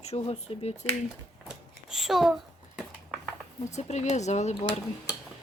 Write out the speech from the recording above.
Чого собі це? Що? Оце прив'язали Барбі.